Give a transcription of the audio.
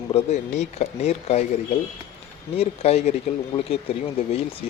விரும்புகிறது நீர் காய்கறிகள். நீர் காய்கறிகள் உங்களுக்கே தெரியும், இந்த வெயில்.